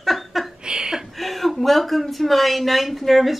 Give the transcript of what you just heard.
Welcome to my ninth nervous